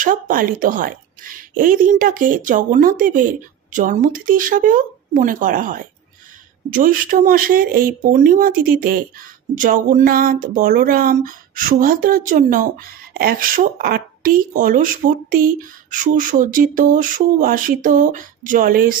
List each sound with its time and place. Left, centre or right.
0.0 s a woman's voice: right